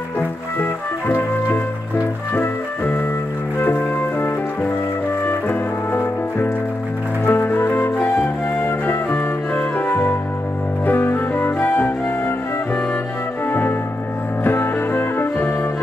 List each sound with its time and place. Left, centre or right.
0.6 s music: left
7.2 s flute: left
10.9 s music: left
13.5 s music: left